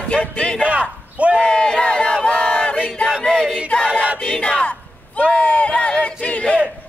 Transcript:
Argentina, fuera la Barrick de América Latina, fuera de Chile.